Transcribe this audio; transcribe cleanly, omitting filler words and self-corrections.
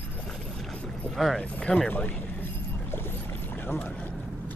All right, come here, buddy. Come on.